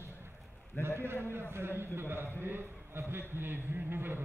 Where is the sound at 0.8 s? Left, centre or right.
Right.